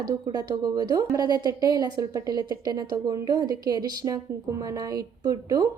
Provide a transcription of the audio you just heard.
ಅದು ಕೂಡ ತಗೋಬೋದು. ತಾಮ್ರದ ತಟ್ಟೆ ಇಲ್ಲ ಸ್ವಲ್ಪ ಟೆಲೆ ತಟ್ಟೆನ ತಗೊಂಡು ಅದಕ್ಕೆ ಅರಿಶಿನ ಕುಂಕುಮನ ಇಟ್ಬಿಟ್ಟು.